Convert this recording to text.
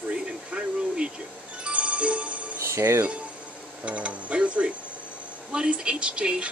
In Cairo, Egypt. Shoot. Player 3. What is H.J.